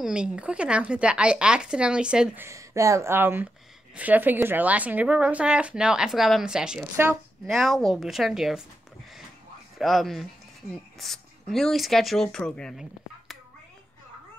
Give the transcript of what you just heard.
Making a quick announcement that I accidentally said that Chef Piggy was our last Angry Bird representative. No, I forgot about Mustachio. So now we'll return to your newly scheduled programming.